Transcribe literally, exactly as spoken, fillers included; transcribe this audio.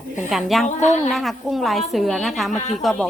เป็นการย่างกุ้งนะคะ กุ้งลายเสือนะคะ เมื่อกี้ก็บอก